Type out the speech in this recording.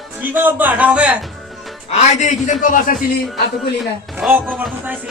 কি গো আব্বা, ডাকে? আয় দে, কি যেন কবার চাইছিলি, আর তো কইলি না। ও, কবার তো চাইছি।